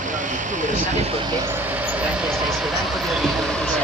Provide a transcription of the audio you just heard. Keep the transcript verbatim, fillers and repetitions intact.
Pero ¿sabe por qué? Gracias a este banco de hormigón.